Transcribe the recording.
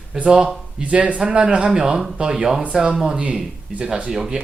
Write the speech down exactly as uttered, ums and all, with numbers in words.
그래서 이제 산란을 하면 the young salmon이 이제 다시 여기.